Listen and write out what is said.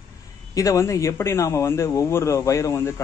இதை வந்து எப்படி நாம் வந்து ஒவ்வொரு வயரும் வந்து